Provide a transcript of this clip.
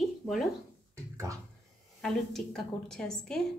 বলো? টিক্কা। আলুর টিক্কা করছে আজকে।